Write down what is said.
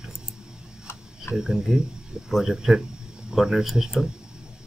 So you can give the projected coordinate system.